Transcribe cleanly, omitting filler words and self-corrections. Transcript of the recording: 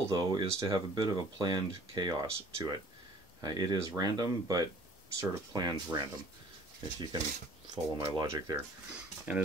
Though, is to have a bit of a planned chaos to it. It is random, but sort of planned random, if you can follow my logic there. And